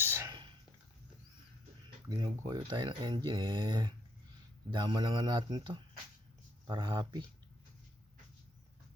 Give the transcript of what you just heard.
Ginugoyo tayo ng engine eh. Dama na nga natin to. Para happy.